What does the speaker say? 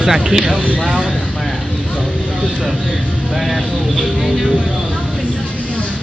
I can. Loud and fast. So it's just a badass little.